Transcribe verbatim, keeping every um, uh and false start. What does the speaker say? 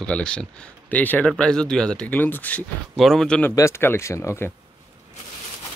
Collection. তো এই শাড়িটার প্রাইসও দুই হাজার টাকা। এগুলো কিন্তু গরমের জন্য বেস্ট কালেকশন। ওকে।